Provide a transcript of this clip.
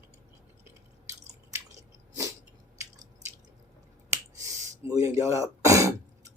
มืออย่างเดียวแล้วครับ